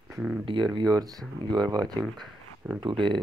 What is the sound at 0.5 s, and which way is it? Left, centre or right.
Speech, right.